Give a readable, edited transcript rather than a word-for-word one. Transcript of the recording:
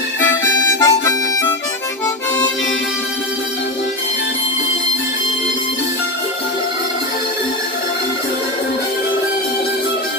(no speech)